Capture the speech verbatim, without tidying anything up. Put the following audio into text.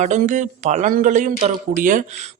மடங்கு பலன்களையும் தரக்கூடிய.